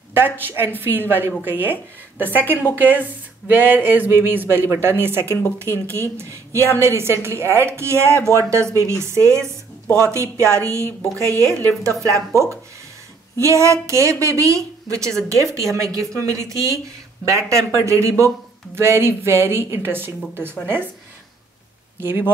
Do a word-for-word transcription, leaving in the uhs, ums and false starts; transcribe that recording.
Touch and feel वाली book है ये। The second book is Where Is Baby's Belly Button, ये second book थी इनकी, ये हमने रिसेंटली ऐड की है। What does baby says, बहुत ही प्यारी बुक है ये, lift the flap book. ये है Cave Baby which is a gift, ये हमें गिफ्ट में मिली थी। Bad Tempered Lady book, very very interesting book this one is, ये भी बहुत।